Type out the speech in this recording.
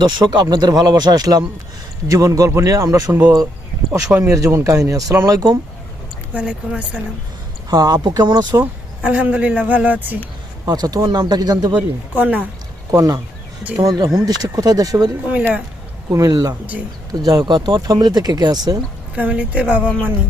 দর্শক, আপনাদের ভালোবাসা আসলাম জীবন গল্প নিয়ে। আমরা শুনবো অসহায় মেয়ের জীবন কাহিনী। আসসালামু আলাইকুম। ওয়ালাইকুম আসসালাম। হ্যাঁ আপু, কেমন আছো? আলহামদুলিল্লাহ ভালো আছি। আচ্ছা, তোমার নামটা কি জানতে পারি? কণা। কন্যা। জি। তোমার হোম ডিস্ট্রিক্ট কোথায়, দেশে বাড়ি? কুমিল্লা। কুমিল্লা। জি। তো যাই হোক, আর তোমার ফ্যামিলিতে কে কে আছে? ফ্যামিলিতে বাবা মা নেই।